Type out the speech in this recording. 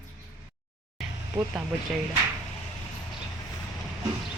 પોતા બચાડ્યા.